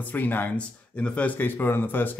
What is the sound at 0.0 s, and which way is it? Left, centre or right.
Speech, left.